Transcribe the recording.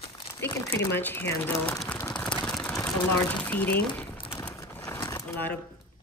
They can pretty much handle a large feeding, a lot of